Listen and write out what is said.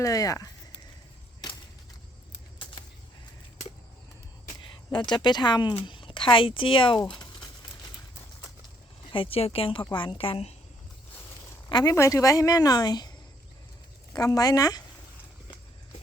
เลยอ่ะ เราจะไปทำไข่เจียว ไข่เจียวแกงผักหวานกัน อ่ะพี่เหมยถือไว้ให้แม่หน่อย กำไว้นะ